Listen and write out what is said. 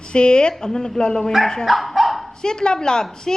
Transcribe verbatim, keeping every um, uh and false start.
Sit. Ano, naglalaway na siya. Sit, love, love. Sit.